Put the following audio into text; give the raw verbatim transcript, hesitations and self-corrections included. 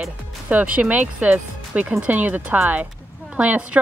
So if she makes this, we continue the tie. Playing a stroke.